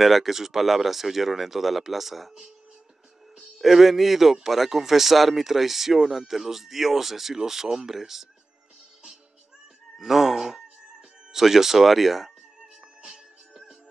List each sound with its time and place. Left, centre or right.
0.0 s a man's voice: centre
3.3 s music: centre
3.6 s a man's voice: centre
9.9 s music: centre
11.3 s a man's voice: centre
13.0 s music: centre